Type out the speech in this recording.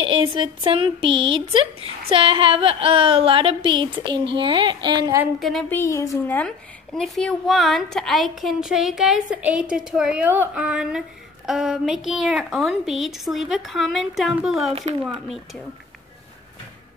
Is with some beads. So I have a lot of beads in here and I'm gonna be using them. And if you want, I can show you guys a tutorial on making your own beads. Leave a comment down below if you want me to.